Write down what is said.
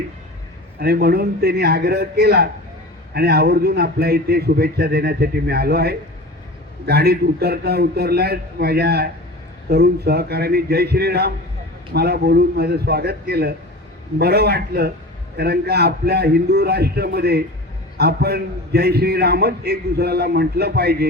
आणि म्हणून त्यांनी आग्रह केला आणि आवर्जून आपल्या इथे शुभेच्छा देण्यासाठी मी आलो आहे. गाडीत उतरता उतरल्याच माझ्या तरुण सहकाऱ्यांनी जय श्रीराम मला बोलून माझं स्वागत केलं. बरं वाटलं, कारण का आपल्या हिंदू राष्ट्रामध्ये आपण जय श्रीरामच एक दुसऱ्याला म्हटलं पाहिजे.